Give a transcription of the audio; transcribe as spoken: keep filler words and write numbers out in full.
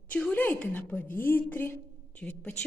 Чи гуляєте на повітрі, чи відпочиваєте?